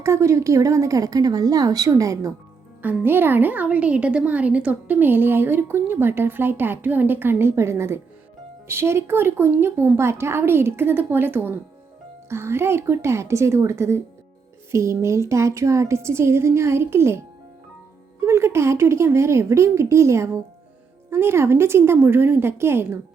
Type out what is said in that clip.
കുരുവിക്ക് ഇവിടെ വന്ന് കിടക്കേണ്ട വല്ല ആവശ്യമുണ്ടായിരുന്നോ? അന്നേരാണ് അവളുടെ ഇടത് മാറിന് തൊട്ട് മേലെയായി ഒരു കുഞ്ഞു ബട്ടർഫ്ലൈ ടാറ്റു അവന്റെ കണ്ണിൽ പെടുന്നത്. ശരിക്കും ഒരു കുഞ്ഞു പൂമ്പാറ്റ അവിടെ ഇരിക്കുന്നത് പോലെ തോന്നും. ആരായിരിക്കും ടാറ്റു ചെയ്ത് കൊടുത്തത്? Female tattoo artist ചെയ്തത് തന്നെ ആയിരിക്കില്ലേ? ഇവൾക്ക് ടാറ്റു അടിക്കാൻ വേറെ എവിടെയും കിട്ടിയില്ലേ ആവോ? അന്നേരം അവന്റെ ചിന്ത മുഴുവനും ഇതൊക്കെയായിരുന്നു.